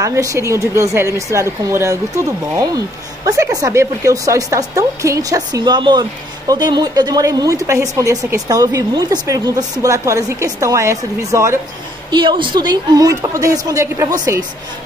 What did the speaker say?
Meu cheirinho de groselha misturado com morango, tudo bom? Você quer saber por que o sol está tão quente assim, meu amor? Eu demorei muito para responder essa questão, eu vi muitas perguntas simulatórias em questão a essa divisória e eu estudei muito para poder responder aqui para vocês.